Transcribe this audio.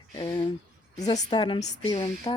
За старим стилем. Так.